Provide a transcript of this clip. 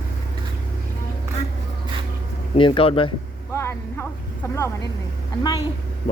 นี่อันเก่าไหม บ่ อันเฮาสำรองอันนี้นี่ อันใหม่